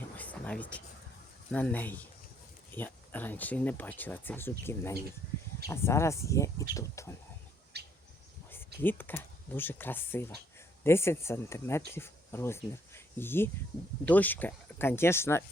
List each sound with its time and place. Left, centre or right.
0.2 s a sound: centre
1.5 s speech: centre
7.7 s bird: right
8.4 s speech: centre